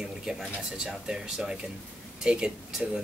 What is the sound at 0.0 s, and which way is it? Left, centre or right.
Speech, centre.